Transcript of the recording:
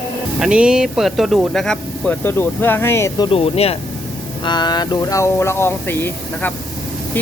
อันนี้เปิดตัวดูดนะครับ เปิดตัวดูดเพื่อให้ตัวดูดเนี่ย ดูดเอาละอองสีนะครับ